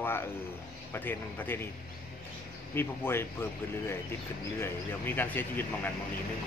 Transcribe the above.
ว่าประเทศนั้นประเทศนี้ มีผู้ป่วยเพิ่มขึ้นเรื่อยๆติดขึ้นเรื่อยๆเดี๋ยวมีการเสียชีวิตหมองนั้นหมองนี้หนึ่ง